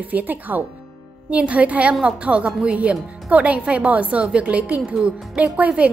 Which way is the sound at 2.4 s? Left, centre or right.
Centre.